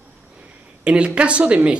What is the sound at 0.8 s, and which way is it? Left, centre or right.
Speech, centre.